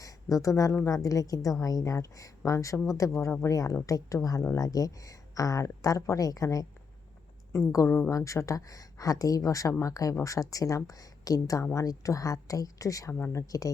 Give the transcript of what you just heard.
নতুন আলু না দিলে কিন্তু হয় না। আর মাংসের মধ্যে বরাবরই আলুটা একটু ভালো লাগে। আর তারপরে এখানে গরুর মাংসটা হাতেই মাখায় বসাচ্ছিলাম, কিন্তু আমার একটু হাতটা একটু সামান্য কেটে।